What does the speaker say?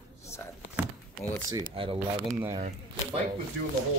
Set. Well, let's see. I had 11 there. Yeah, Mike was doing the whole.